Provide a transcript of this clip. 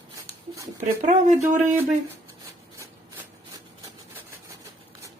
Приправи до риби.